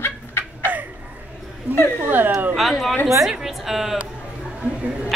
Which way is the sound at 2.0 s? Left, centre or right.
Right.